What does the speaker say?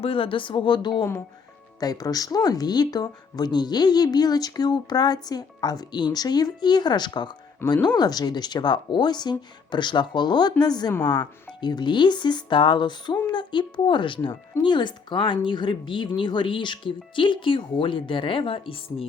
До свого дому. Та й пройшло літо, в однієї білочки у праці, а в іншої в іграшках. Минула вже й дощова осінь, прийшла холодна зима, і в лісі стало сумно і порожньо. Ні листка, ні грибів, ні горішків, тільки голі дерева і сніг.